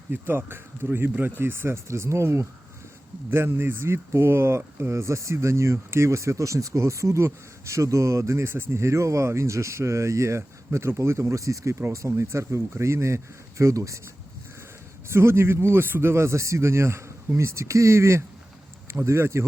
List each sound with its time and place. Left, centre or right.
0.1 s speech: right
3.2 s speech: right
15.0 s speech: right